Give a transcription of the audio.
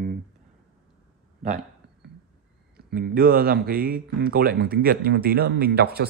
Đấy, mình đưa ra một cái câu lệnh bằng tiếng Việt, nhưng mà tí nữa mình đọc cho.